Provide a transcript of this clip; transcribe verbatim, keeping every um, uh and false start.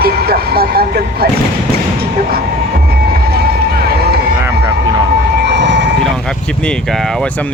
กลับมาตามรำขวัญ อีกแล้วค่ะ งามครับพี่น้อง พี่น้องครับคลิปนี้ก็เอาไว้ซ้ำ